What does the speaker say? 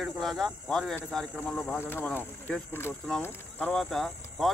వేడుకలాగా పారువేట కార్యక్రమంలో భాగంగా మనం చేసుకుంటూ వస్తున్నాము. తర్వాత.